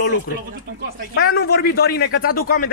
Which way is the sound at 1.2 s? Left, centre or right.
Left.